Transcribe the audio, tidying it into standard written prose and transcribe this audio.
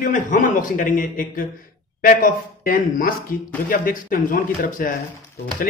Video में हम unboxing करेंगे एक pack of 10 mask की, जो कि आप देख सकते हैं अमेज़न की तरफ से आया है। तो चलिए।